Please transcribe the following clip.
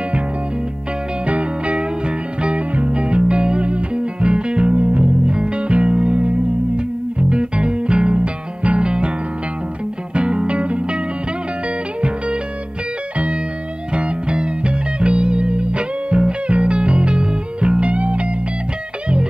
(no speech)